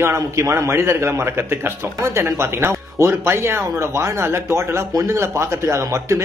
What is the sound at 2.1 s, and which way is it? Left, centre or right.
Speech, right.